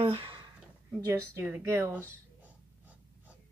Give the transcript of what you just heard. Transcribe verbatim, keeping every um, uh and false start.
Just do the gills.